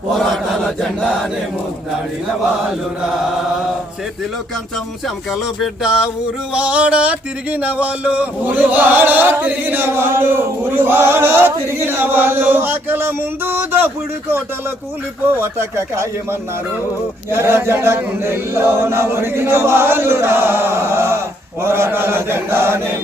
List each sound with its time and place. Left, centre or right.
0.3 s speech: centre
5.0 s speech: centre
6.5 s a sound: centre
15.4 s chant: right
17.3 s chant: right